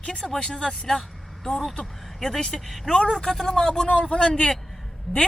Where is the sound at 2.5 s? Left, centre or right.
Centre.